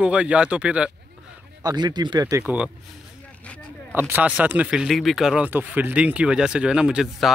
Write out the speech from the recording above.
होगा या तो फिर अगली टीम पे अटैक होगा। अब साथ साथ मैं फील्डिंग भी कर रहा हूँ, तो फील्डिंग की वजह से जो है ना मुझे।